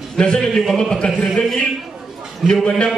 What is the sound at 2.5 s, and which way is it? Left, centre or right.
Speech, centre.